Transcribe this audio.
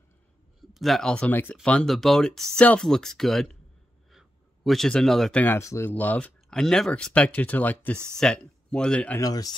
That also makes it fun. The boat itself looks good, which is another thing I absolutely love. I never expected to like this set more than another.